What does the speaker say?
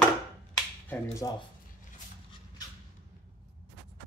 Panniers off.